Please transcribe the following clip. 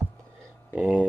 And